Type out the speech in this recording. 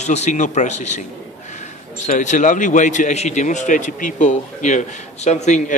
Signal processing. So it's a lovely way to actually demonstrate to people, something.